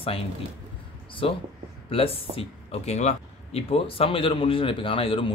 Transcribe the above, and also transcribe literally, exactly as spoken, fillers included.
Sin t, so plus c, ஓகேங்களா? இப்போது some இதோட முடிஞ்சு நினைப்பீங்க, ஆனால் இதோட.